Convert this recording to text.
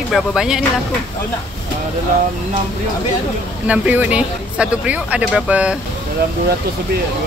Berapa banyak ni laku? Dalam 6 periuk. 6 periuk ni. Satu periuk ada berapa? Dalam 200 lebih.